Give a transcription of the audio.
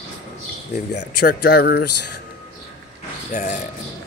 They've got truck drivers that